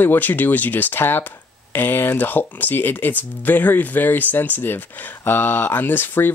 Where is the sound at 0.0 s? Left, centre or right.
Left.